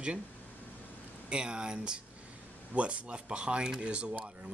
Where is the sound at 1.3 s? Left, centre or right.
Centre.